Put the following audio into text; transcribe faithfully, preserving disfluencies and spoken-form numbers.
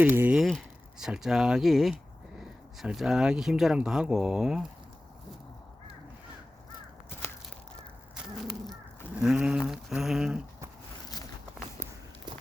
살짝이 살짝 힘자랑도 하고. 음, 음.